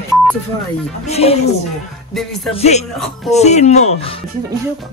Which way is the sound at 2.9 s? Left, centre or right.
Centre.